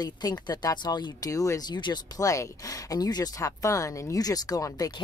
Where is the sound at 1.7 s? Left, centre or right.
Left.